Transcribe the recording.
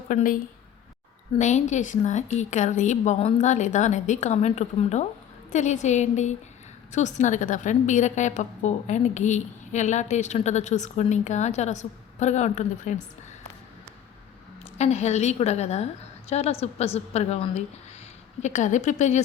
చెప్పండి. నేను చేసిన ఈ కర్రీ బాగుందా లేదా అనేది కామెంట్ రూపంలో తెలియజేయండి. చూస్తున్నారు కదా ఫ్రెండ్, బీరకాయ పప్పు అండ్ ఘీ ఎలా టేస్ట్ ఉంటుందో చూసుకోండి. ఇంకా చాలా సూపర్గా ఉంటుంది friends, and healthy కూడా కదా, చాలా సూపర్గా ఉంది. ఇంకా కర్రీ ప్రిపేర్.